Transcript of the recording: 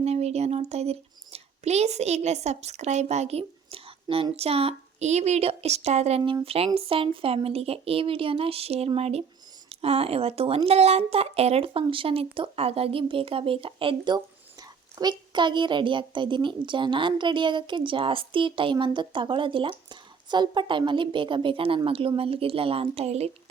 Video ನೋಡ್ತಾ ಇದ್ದೀರಿ, please ಈಗಲೇ ಸಬ್ಸ್ಕ್ರೈಬ್ ಆಗಿ. ನನ್ನ ಈ ವಿಡಿಯೋ ಇಷ್ಟ ಆದರೆ ನಿಮ್ಮ ಫ್ರೆಂಡ್ಸ್ ಆ್ಯಂಡ್ ಫ್ಯಾಮಿಲಿಗೆ ಈ ವಿಡಿಯೋನ ಶೇರ್ ಮಾಡಿ. ಇವತ್ತು ಒಂದಲ್ಲ ಅಂತ ಎರಡು ಫಂಕ್ಷನ್ ಇತ್ತು, ಹಾಗಾಗಿ ಬೇಗ ಬೇಗ ಎದ್ದು ಕ್ವಿಕ್ಕಾಗಿ ರೆಡಿ ಆಗ್ತಾಯಿದ್ದೀನಿ. ಜನ ರೆಡಿ ಆಗೋಕ್ಕೆ ಜಾಸ್ತಿ ಟೈಮ್ ಅಂತೂ ತಗೊಳ್ಳೋದಿಲ್ಲ, ಸ್ವಲ್ಪ ಟೈಮಲ್ಲಿ ಬೇಗ ಬೇಗ ನನ್ನ ಮಗಳು ಮಲಗಿದ್ಲಲ್ಲ ಅಂತ ಹೇಳಿ.